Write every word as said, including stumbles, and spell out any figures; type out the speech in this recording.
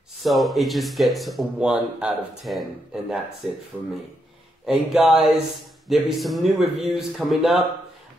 So it just gets a one out of ten, and that's it for me. And guys, there'll be some new reviews coming up.